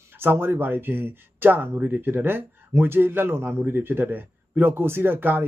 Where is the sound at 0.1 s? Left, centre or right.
Right.